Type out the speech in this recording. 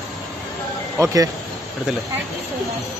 Okay, എടുത്തില്ലേ? Thank you so much.